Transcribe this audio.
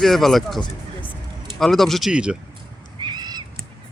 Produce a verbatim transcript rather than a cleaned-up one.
Wiewa lekko. Ale dobrze ci idzie.